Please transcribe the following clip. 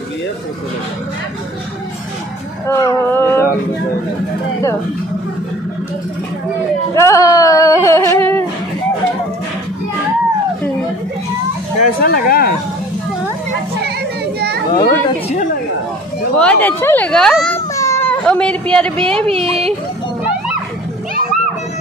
ओहो, दो। कैसा लगा? बहुत अच्छा लगा। बहुत अच्छा लगा। ओ मेरे प्यारे बेबी।